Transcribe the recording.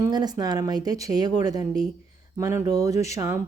స్నానం అయితే చేయకూడదండి. మనం రోజు షాంపూ.